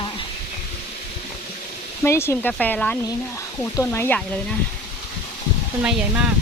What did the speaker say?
ไม่ได้ชิมกาแฟร้านนี้นะโอ้ต้นไม้ใหญ่เลยนะ ต้นไม้ใหญ่มาก